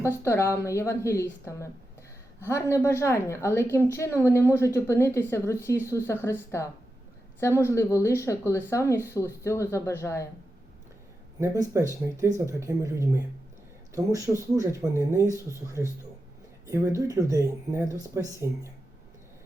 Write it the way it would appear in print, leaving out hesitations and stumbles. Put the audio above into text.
Пасторами, євангелістами. Гарне бажання, але яким чином вони можуть опинитися в руці Ісуса Христа? Це можливо лише, коли сам Ісус цього забажає. Небезпечно йти за такими людьми, тому що служать вони не Ісусу Христу і ведуть людей не до спасіння.